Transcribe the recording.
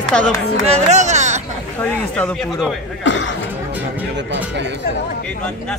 Estado puro. ¡Una droga! Estoy en estado puro.